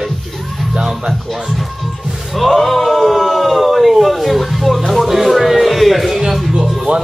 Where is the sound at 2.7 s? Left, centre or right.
Centre.